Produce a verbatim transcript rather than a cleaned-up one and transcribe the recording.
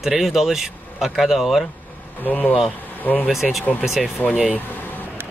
três dólares a cada hora. Vamos lá, vamos ver se a gente compra esse iPhone aí.